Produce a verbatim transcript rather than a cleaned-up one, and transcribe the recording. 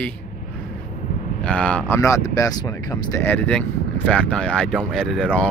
Uh, I'm not the best when it comes to editing. In fact, I, I don't edit at all.